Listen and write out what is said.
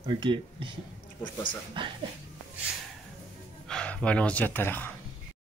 Ok. Je mange pas ça. Bon, allez, on se dit à tout à l'heure.